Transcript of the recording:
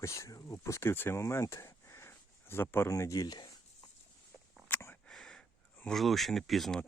Ось упустив цей момент за пару неділь. Можливо, ще не пізно.